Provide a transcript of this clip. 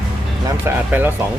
น้ำสะอาดไปแล้ว2